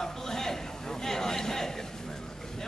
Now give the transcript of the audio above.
Pull ahead. Head, head, head.